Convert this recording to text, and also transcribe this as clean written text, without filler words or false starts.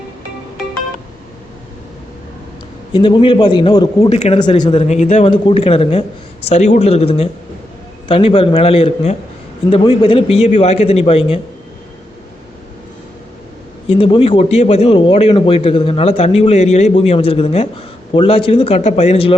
இந்த பூமியில் பார்த்தீங்கன்னா ஒரு கூட்டு கிணறு சர்வீஸ் வந்துருங்க. இதை வந்து கூட்டு கிணறுங்க, சரிகூட்டில் இருக்குதுங்க. தண்ணி பாருங்க மேலாலே இருக்குங்க. இந்த பூமிக்கு பார்த்தீங்கன்னா பிஏபி வாய்க்க தண்ணி பாயுங்க. இந்த பூமிக்கு ஒட்டியே பார்த்தீங்கன்னா ஒரு ஓடை ஒன்று போயிட்டு இருக்குதுங்க. நல்லா தண்ணி உள்ள ஏரியாலேயே பூமி அமைச்சிருக்குதுங்க. பொள்ளாச்சிலேருந்து கரெக்டாக 15 கிலோ.